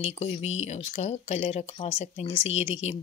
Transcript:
कोई भी उसका कलर रखवा सकते हैं। जैसे ये देखिए।